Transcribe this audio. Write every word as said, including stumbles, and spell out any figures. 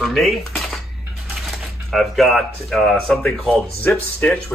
For me, I've got uh, something called Zip Stitch,